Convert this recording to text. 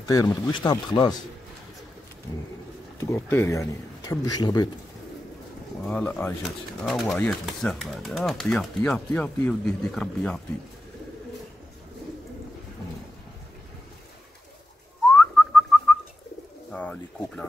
طير ما تبغيش تهبط خلاص، تقعد طير يعني ما تحبش الهبيط. Voilà هاي جات، ها هو عيات بزاف بعد. هبطي هبطي هبطي هبطي يا ودي يهديك ربي هبطي. Les couples.